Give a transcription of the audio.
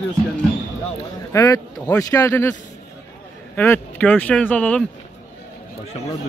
Evet, hoş geldiniz. Evet, görüşlerinizi alalım. Başarılar.